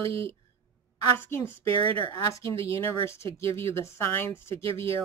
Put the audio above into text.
Asking spirit or asking the universe to give you the signs, to give you